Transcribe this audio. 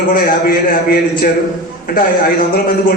కూడా 50,000 50,000 ఇచ్చారు. అంటే 500 మందికి.